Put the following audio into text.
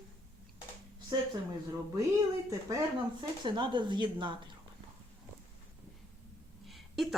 Все це ми зробили, тепер нам все це треба з'єднати. І так.